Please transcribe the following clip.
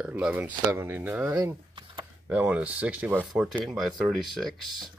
$11.79. That one is 60 by 14 by 36.